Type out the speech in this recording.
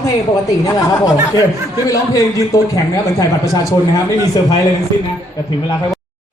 เพลงปกตินี่แหละครับผม โอเคขึ้นไปร้องเพลงยืนตัวแข็งนะเหมือนถ่ายบัตรประชาชนนะครับไม่มีเซอร์ไพรส์อะไรทั้งสิ้นนะแต่ถึงเวลาค่อย